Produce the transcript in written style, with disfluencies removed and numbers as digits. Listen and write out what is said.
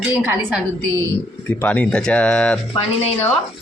ते खाली सांडून ते. ते पाणी त्याच्यात. पाणी नाही ना हो.